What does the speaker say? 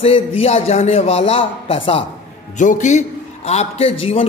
से दिया जाने वाला पैसा जो कि आपके जीवन।